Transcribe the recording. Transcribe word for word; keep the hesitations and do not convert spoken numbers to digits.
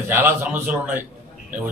చాలా సమస్యలు ఉన్నాయి.